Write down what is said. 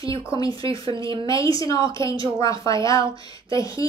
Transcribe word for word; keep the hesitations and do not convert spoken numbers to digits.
For you coming through from the amazing Archangel Raphael, the